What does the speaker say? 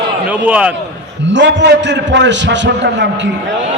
নবুয়ত। নবুয়তের পরে শাসনটার নাম কি?